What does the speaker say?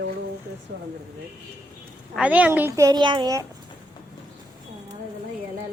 எவ்வளோ பெருசு வளர்ந்துருக்குது. அதே எங்களுக்கு தெரியாமே. அதனால் இதெல்லாம் இலை.